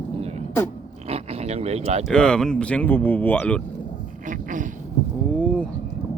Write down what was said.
ยังเหลืออีกหลายตัว เออ มันเสียงบัวบัวบัวหลุด โอ้